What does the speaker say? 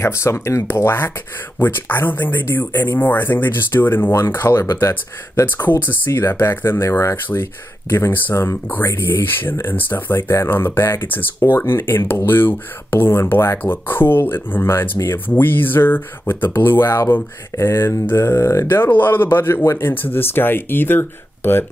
Have some in black, which I don't think they do anymore. I think they just do it in one color, but that's cool to see that back then they were actually giving some gradation and stuff like that. And on the back it says Orton in blue. Blue and black look cool. It reminds me of Weezer with the Blue Album, and I doubt a lot of the budget went into this guy either, but